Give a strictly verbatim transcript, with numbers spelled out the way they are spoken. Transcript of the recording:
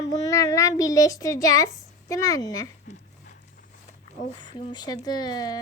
Bunlarla birleştireceğiz. Değil mi anne? Of, yumuşadı.